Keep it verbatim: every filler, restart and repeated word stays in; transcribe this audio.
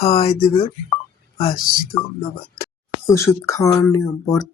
খাওয়াই দেবেন, বাস। ধন্যবাদ। ওষুধ খাওয়ার নিয়ম।